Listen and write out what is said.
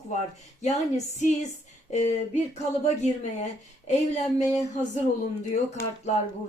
Var. Yani siz bir kalıba girmeye, evlenmeye hazır olun diyor kartlar burada.